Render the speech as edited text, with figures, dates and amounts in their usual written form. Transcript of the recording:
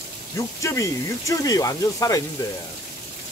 육즙이 완전 살아있는데.